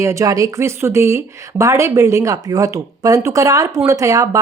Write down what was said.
2021 સુધી ભાડે બિલ્ડિંગ આપ્યું હતું, પરંતુ કરાર પૂર્ણ થયા.